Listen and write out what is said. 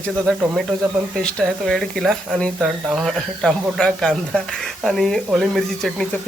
त्याच्यात आता टोमॅटोचा पण पेस्ट आहे तो ॲड केला आणि टांबोटा, कांदा आणि ओली मिरची चटणीचं.